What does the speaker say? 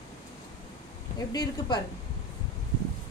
எப்படி இருக்கு பாருங்க.